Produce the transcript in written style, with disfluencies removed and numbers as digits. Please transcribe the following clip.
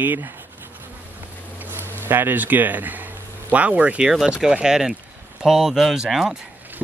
That is good. While we're here, let's go ahead and pull those out.